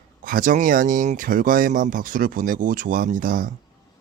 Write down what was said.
과정이 아닌 결과에만 박수를 보내고 좋아합니다.